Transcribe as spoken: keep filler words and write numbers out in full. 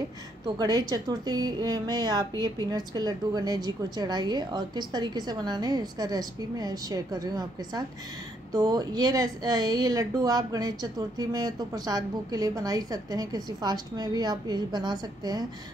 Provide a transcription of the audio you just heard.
तो गणेश चतुर्थी में आप ये पीनट्स के लड्डू गणेश जी को चढ़ाइए और किस तरीके से बनाने हैं इसका रेसिपी मैं शेयर कर रही हूँ आपके साथ। तो ये रेस ये लड्डू आप गणेश चतुर्थी में तो प्रसाद भोग के लिए बना ही सकते हैं, किसी फास्ट में भी आप ये बना सकते हैं।